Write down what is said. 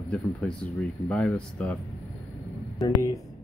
Different places where you can buy this stuff. Underneath.